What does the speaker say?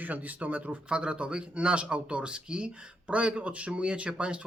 i 100 metrów kwadratowych, nasz autorski. Projekt otrzymujecie Państwo.